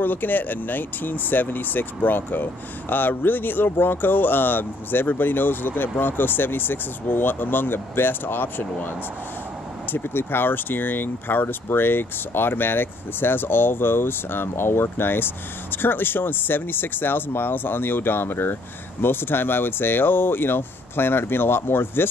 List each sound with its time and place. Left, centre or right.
0.0 s speech: left
9.9 s speech: left